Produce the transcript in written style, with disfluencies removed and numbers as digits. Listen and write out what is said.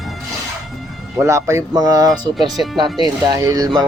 Wala pa yung mga super set natin dahil mga